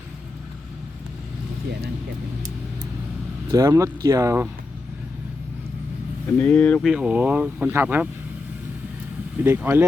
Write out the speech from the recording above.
เสียนั่นเก็บ เสริมรถเกี่ยว อันนี้ลูกพี่โอคนขับครับ เด็กออยเล